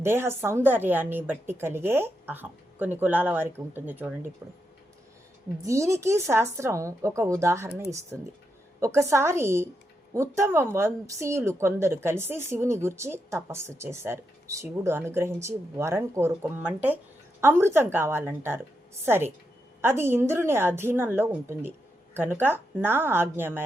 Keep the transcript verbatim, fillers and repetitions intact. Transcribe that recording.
దేహ సౌందర్యాన్ని బట్టి కలిగే అహం కొన్ని కులాల వారికి ఉంటుంది చూడండి. ఇప్పుడు దీనికి శాస్త్రం ఒక ఉదాహరణ ఇస్తుంది. ఒకసారి ఉత్తమ వంశీయులు కొందరు కలిసి శివుని గురించి తపస్సు చేశారు. శివుడు అనుగ్రహించి వరం కోరుకోమంటే అమృతం కావాలంటారు. సరే, అది ఇంద్రుని అధీనంలో ఉంటుంది కనుక నా ఆజ్ఞ.